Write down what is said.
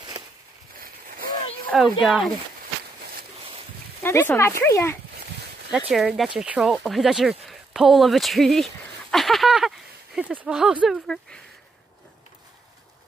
Oh God. Now this is my tree. That's your troll. That's your pole of a tree. It just falls over.